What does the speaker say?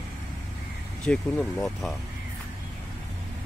যে কোনো লতা।